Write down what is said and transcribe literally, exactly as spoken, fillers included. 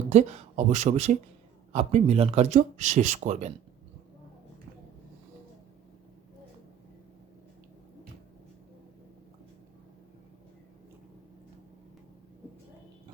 মধ্যে অবশ্যই অবশ্যই আপনি মিলন কার্য শেষ করবেন।